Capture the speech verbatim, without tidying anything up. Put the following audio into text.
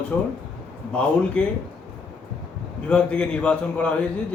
বছর বাউলকে বিভাগ থেকে নির্বাচন করা হয়েছে।